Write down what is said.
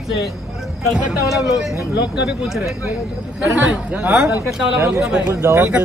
से कलकत्ता वाला ब्लॉग का भी पूछ रहे हैं। हाँ? कलकत्ता वाला ब्लॉग का।